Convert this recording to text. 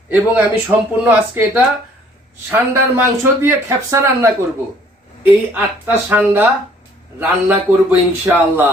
এবং আমি সম্পূর্ণ আজকে এটা সান্ডার মাংস দিয়ে খেপসা রান্না করব। এই 8টা সান্ডা রান্না করব ইনশাআল্লাহ।